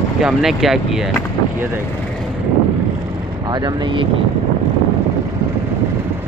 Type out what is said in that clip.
कि हमने क्या किया है। ये देखें, आज हमने ये किया।